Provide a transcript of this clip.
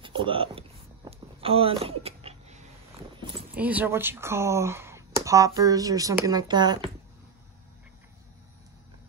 Hold up. Oh, I think these are what you call poppers or something like that.